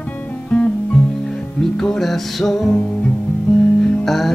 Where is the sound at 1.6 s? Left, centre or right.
Centre.